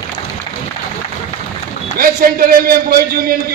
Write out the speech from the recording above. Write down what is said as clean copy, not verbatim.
West Central Railway Employees Union की।